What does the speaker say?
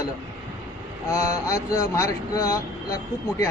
आज महाराष्ट्राला खूप मोठी.